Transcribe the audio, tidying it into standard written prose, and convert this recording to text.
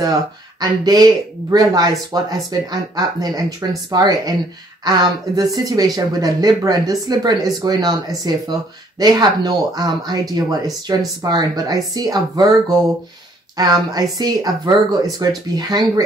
And they realize what has been happening and transpiring. And the situation with a Libran, this Libran is going on as if they have no idea what is transpiring. But I see a Virgo. I see a Virgo is going to be angry.